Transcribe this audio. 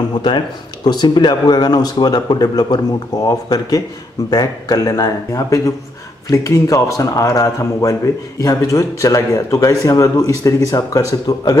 होता है। तो सिंपली आपको क्या करना, उसके बाद आपको डेवलपर मोड को ऑफ करके बैक कर लेना है। यहाँ पे जो फ्लिकरिंग का ऑप्शन आ रहा था मोबाइल पे, यहाँ पे जो है चला गया। तो गाइस यहाँ पे इस तरीके से आप कर सकते हो। अगर